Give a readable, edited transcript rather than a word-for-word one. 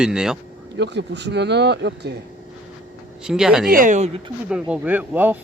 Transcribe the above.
있네요. 이렇게 보시면은 이렇게 신기하네요. 웹이에요. 유튜브 동거 왜 와.